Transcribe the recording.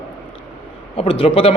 అప్పుడు ద్రుపద.